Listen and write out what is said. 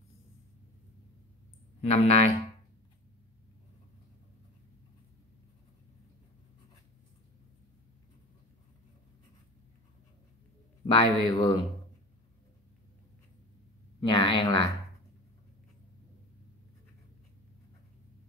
Năm nay bay về vườn nhà An Lạc.